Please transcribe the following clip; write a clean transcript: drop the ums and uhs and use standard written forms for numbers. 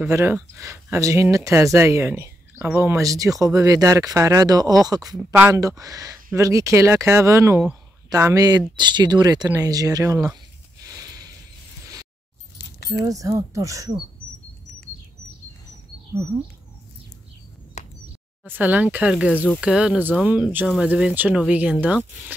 Vira ev jî hîn ne teze yanî. Eva me ji dî xwe bibê derek fere da axek pend da. Virgî kêlek hevin û tamê tiştî dûrê tune jêrê wallah. Kiraz ha tirşû. Mesela kergezûke nizam cama dibên çi novî genda.